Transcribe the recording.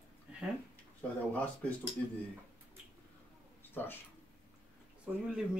So that I will have space to eat the starch. So you leave me.